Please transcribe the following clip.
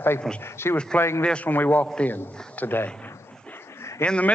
Faithfulness. She was playing this when we walked in today. In the